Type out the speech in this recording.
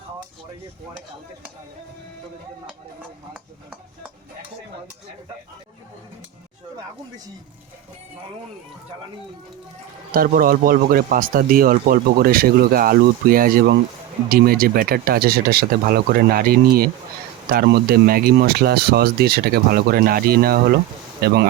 খাওয়ার পরে যে পরে কালকে সকালে তোদের জন্য, আমার এগুলো মার জন্য। আগুন বেশি, নয়ন জ্বালানি। তারপর অল্প অল্প করে পাস্তা দিয়ে অল্প অল্প করে সেগুলোকে আলু, পেঁয়াজ এবং ডিমের যে ব্যাটারটা আছে সেটার সাথে ভালো করে নাড়িয়ে নিয়ে তার মধ্যে ম্যাগি মশলা, সস দিয়ে সেটাকে ভালো করে নাড়িয়ে নেওয়া হলো এবং।